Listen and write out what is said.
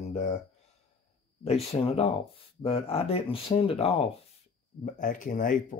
And they sent it off. But I didn't send it off back in April.